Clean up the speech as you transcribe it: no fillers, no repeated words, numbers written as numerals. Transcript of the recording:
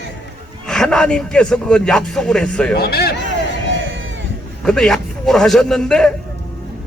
하나님께서 그건 약속을 했어요. 근데 약속을 하셨는데.